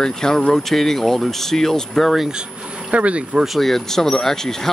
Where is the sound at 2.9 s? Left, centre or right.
Right.